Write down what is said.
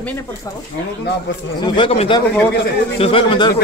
Por favor. No, pues, ¿Se nos puede comentar, por favor? ¿Se nos puede comentar, por